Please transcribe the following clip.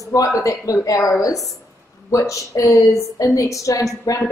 Right where that blue arrow is, which is in the exchange round.